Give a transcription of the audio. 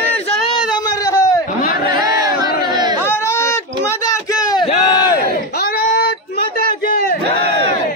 शहीद अमर रहे, अमर रहे, अमर रहे। भारत माता की जय, भारत माता की जय।